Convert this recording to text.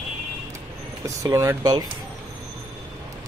Solenoid valve.